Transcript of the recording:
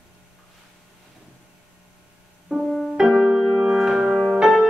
(no speech)